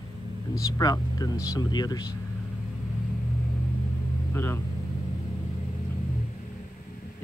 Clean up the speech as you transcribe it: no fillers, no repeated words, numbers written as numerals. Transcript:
and sprout than some of the others. But